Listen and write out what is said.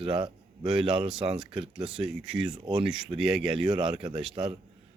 Lira. Böyle alırsanız 40'lısı 213 liraya geliyor arkadaşlar.